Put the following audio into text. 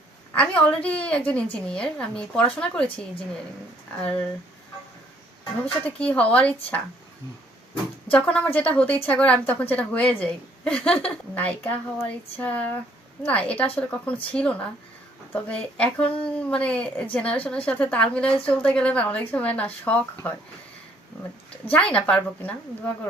আমি অলরেডি একজন ইঞ্জিনিয়ার, আমি পড়াশোনা করেছি ইঞ্জিনিয়ারিং। আর ভবিষ্যতে কি হওয়ার ইচ্ছা, যখন আমার যেটা হতে ইচ্ছা করে আমি তখন সেটা হয়ে যাই। নায়িকা হওয়ার ইচ্ছা না, এটা আসলে কখনো ছিল না। তবে এখন মানে জেনারেশনের সাথে তাল মিলিয়ে চলতে গেলে না অনেক সময় না শখ হয়, জানি না পারবো কিনা, দোয়া করো।